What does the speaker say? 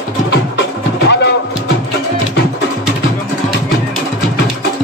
Hello.